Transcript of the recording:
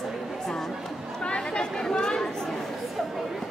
Huh?